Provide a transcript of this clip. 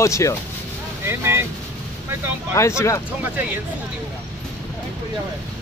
笑。还是啥？创到这严肃著啦。